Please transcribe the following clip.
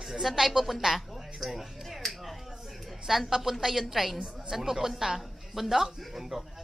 Saan tayo pupunta? Train. Saan papunta yung train? Saan Bundok. Pupunta? Bundok? Bundok.